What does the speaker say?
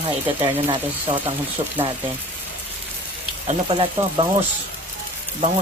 Iteturn na natin sa sotanghon soup natin. Ano pala to? Bangus. Bangus.